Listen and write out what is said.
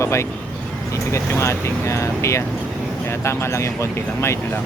Bike. Ibigat yung ating tiyan. Kaya tama lang yung konti lang, mild lang.